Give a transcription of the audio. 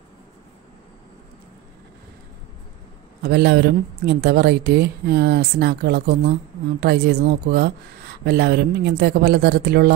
അപ്പോൾ എല്ലാവരും ഇങ്ങനത്തെ വെറൈറ്റി സ്നാക്കുകളൊക്കെ ഒന്ന് ട്രൈ ചെയ്ത് നോക്കുക. അപ്പോൾ എല്ലാവരും ഇങ്ങനത്തെയൊക്കെ പലതരത്തിലുള്ള